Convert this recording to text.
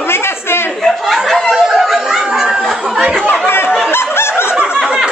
Mika Stell!